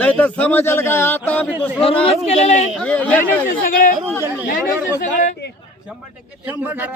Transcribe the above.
नाही तर समाजाला काय आता आम्ही घुसलो ना. ठरूनच केलेलं आहे. नाही, नाही, ते सगळे. नाही, नाही, ते सगळे. 100%.